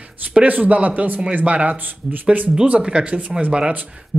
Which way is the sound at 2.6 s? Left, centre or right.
Right.